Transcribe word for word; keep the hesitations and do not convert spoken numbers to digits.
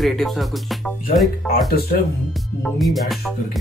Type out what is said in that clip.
Creative सा कुछ। यार एक आर्टिस्ट है मूनी मैश करके।